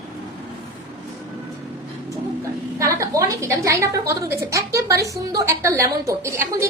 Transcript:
চমৎকার কালারটা অনেক হিট। আমি জানি না আপনারা কতটুকু দেখছেন, একেবারে সুন্দর একটা লেমন টোন। এই যে এখন যে